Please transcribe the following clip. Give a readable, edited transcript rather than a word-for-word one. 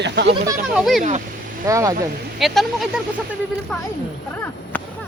Dito tayo mangawil. Kaya nga dyan. Eh, tanong mo kay Dar kung saan tayo bibili pain. Tara na.